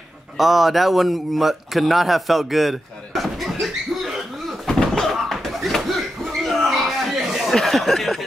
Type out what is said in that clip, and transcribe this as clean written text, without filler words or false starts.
Oh, that one could not have felt good.